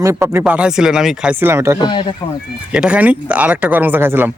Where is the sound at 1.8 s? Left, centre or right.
Centre.